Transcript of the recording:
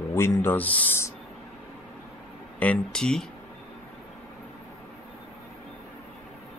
Windows NT.